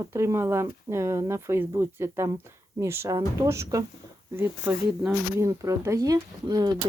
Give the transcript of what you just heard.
Отримала на Фейсбуці там Міша Антошко. Відповідно, він продає.